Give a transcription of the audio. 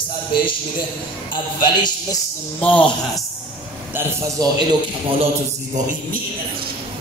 پسر بهش می‌ده، اولیش مثل ماه هست، در فضائل و کمالات و زیبایی میدرخشه.